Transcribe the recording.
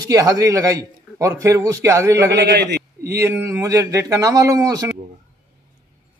उसकी हाजिरी लगाई और फिर उसकी हाजिरी लगने के ये मुझे डेट का नाम मालूम है।